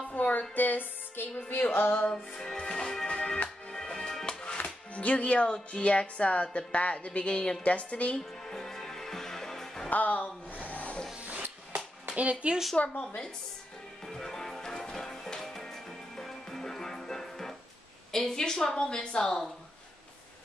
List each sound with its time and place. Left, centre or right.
0.1 s a sound: left
0.6 s music: left
2.5 s music: centre
4.9 s a woman's voice: left
5.5 s music: left
7.6 s a woman's voice: left
8.2 s music: centre
9.8 s a sound: left
12.1 s speech: right
12.8 s music: left
14.0 s music: centre
18.1 s a woman's voice: centre
18.4 s music: left